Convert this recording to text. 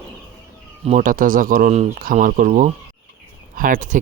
মোটা তাজাকরণ খামার করব। হাট থেকে।